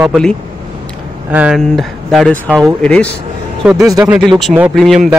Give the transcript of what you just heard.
Properly, and that is how it is. So this definitely looks more premium.